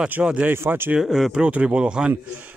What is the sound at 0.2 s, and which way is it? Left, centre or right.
Speech, right.